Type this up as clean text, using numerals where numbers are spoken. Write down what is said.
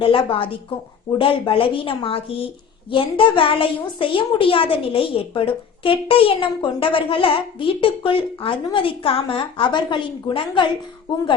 உடலை பாதிக்கும். உடல் பலவீனமாகி எந்த வேலையும் செய்ய முடியாத நிலை ஏற்படும். கெட்ட எண்ணம் கொண்டவர்களை வீட்டுக்குள் அனுமதிக்காம அவர்களின் குணங்கள் உங்கள்